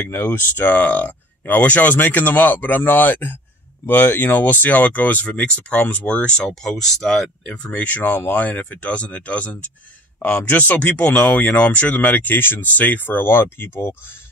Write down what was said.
Diagnosed. You know, I wish I was making them up, but I'm not. But, you know, we'll see how it goes. If it makes the problems worse, I'll post that information online. If it doesn't, it doesn't. Just so people know, you know, I'm sure the medication's safe for a lot of people.